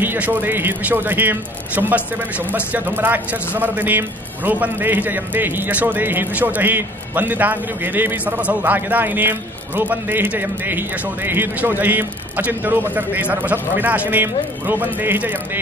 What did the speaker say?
यशो देहि द्विषो जहि शुम्भस्य शुम्भस्य धूम्राक्षस समर्दिनीं रूपं देहि जयं देहि यशो देहि द्विषो जहि वन्दिताङ्घ्रियुगे देवी सर्वसौभाग्यदायिनीं रूपं देहि जयं देहि यशो देहि द्विषो जहि अचिन्त्यरूपचर्ते सर्वशत्रुविनाशिनीं रूपं देहि जयं देहि।